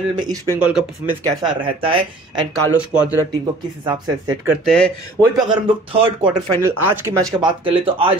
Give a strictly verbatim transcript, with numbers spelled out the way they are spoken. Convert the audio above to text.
में ईस्ट बंगाल का परफॉर्मेंस कैसा रहता है and Carlos Cuadrat team को किस हिसाब से सेट करते हैं। वहीं पर अगर हम लोग third quarter final आज के मैच का बात कर ले तो आज।